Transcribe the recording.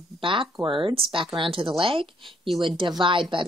backwards, back around to the leg, you would divide by